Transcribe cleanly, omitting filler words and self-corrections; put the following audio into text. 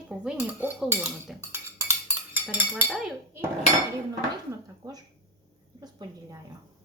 Повинні охолонути. Перекладаю і рівномірно також розподіляю.